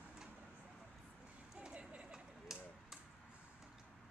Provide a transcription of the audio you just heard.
Yeah.